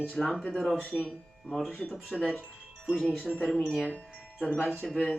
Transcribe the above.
Mieć lampy do roślin, może się to przydać w późniejszym terminie. Zadbajcie, by